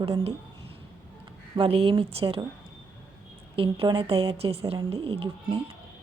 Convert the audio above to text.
చూడండి వాళ్ళు ఏమి ఇచ్చారో. ఇంట్లోనే తయారు చేశారండి ఈ గిఫ్ట్ని.